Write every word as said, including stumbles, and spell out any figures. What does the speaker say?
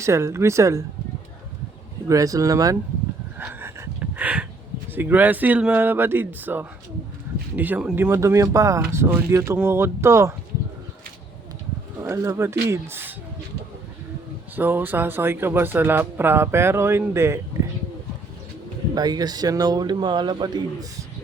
Grisel, Grisel. Si Grisel naman. Si Gresel, mga kalapatids. So, hindi siya, hindi madumi yung paa. So, hindi tumukod to. Mga kalapatids. So, sasakay ka ba sa Lapra? Pero hindi. Lagi kasi siya nahuli, mga kalapatids.